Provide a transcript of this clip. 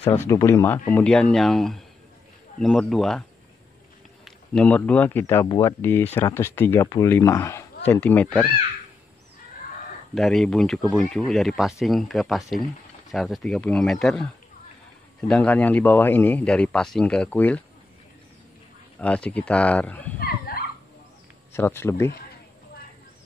125. Kemudian yang nomor 2 kita buat di 135 cm dari buncu ke buncu, dari pasing ke pasing 135 meter. Sedangkan yang di bawah ini dari pasing ke kuil sekitar 100 lebih.